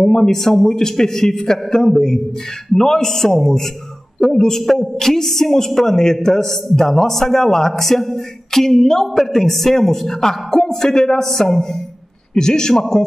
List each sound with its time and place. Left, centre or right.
0.0 s speech: centre
12.4 s a man's voice: left